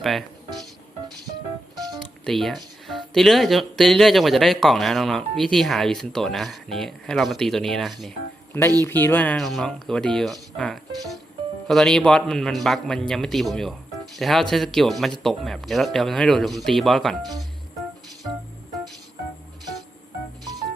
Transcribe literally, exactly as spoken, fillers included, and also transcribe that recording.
ไป ตีฮะตีเรื่อยจนตีเรื่อยจนกว่าจะได้กล่องนะน้องๆวิธีหาวิเซนโตนะนี่ให้เรามาตีตัวนี้นะนี่มันได้ EP ด้วยนะน้องๆถือว่าดีอยู่อ่ะ เพราะตอนนี้บอสมันมัน bug มันยังไม่ตีผมอยู่ แต่ถ้าใช้ skill มันจะตก map เดี๋ยวเดี๋ยวผมให้ดูเดี๋ยวผมตีบอสก่อน